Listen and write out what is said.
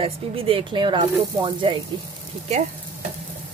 Recipe भी देख लें और आपको पहुंच जाएगी, ठीक है।